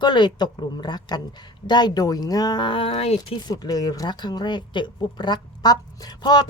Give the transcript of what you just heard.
ก็เลยตกหลุมรักกันได้โดยง่ายที่สุดเลยรักครั้งแรกเจอปุ๊บรักปั๊บพ่อ